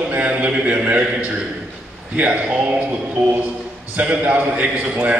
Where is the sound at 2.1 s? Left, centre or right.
Right.